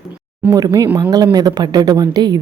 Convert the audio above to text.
మురిమి మంగళం మీద పడ్డడం అంటే.